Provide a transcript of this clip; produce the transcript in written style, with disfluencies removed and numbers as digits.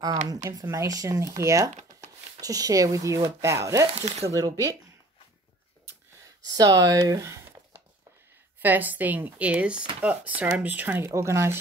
information here to share with you about it, just a little bit. So first thing is, oh, sorry, I'm just trying to get organized.